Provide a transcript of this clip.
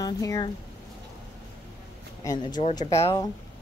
Here and the Georgia Belle.